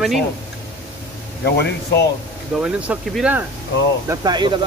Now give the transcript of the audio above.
80. جوالين صاج. جوالين صاج كبيرة؟ آه. ده بتاع إيه ده بقى؟